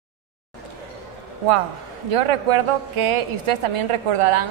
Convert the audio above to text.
Wow, yo recuerdo que, y ustedes también recordarán,